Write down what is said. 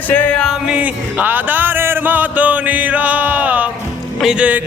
সে আমি আধারের মতো নীরব নিজে।